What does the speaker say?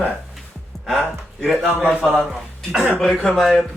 Ha? Reklamlar falan. Tamam. TikTok'u bırakıyorum ayağa.